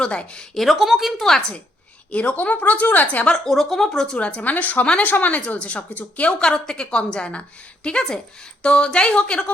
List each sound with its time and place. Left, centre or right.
0.0 s a woman's voice: centre
0.5 s speech: centre
1.2 s speech: centre
2.0 s a woman's voice: left
3.2 s speech: centre
4.2 s a woman's voice: left
6.4 s a woman's voice: centre